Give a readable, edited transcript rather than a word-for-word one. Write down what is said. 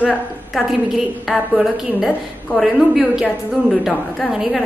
കക്കിരി പിക്കിരി ആപ്പുകളൊക്കെ ഉണ്ട്. കുറേയൊന്നും ഉപയോഗിക്കാത്തതും ഉണ്ട് കേട്ടോ. അതൊക്കെ അങ്ങനെ.